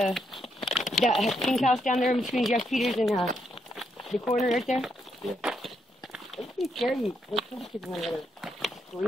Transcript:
That pink house down there in between Jeff Peters and the corner right there? Yeah. It was pretty scary. Those kids went there.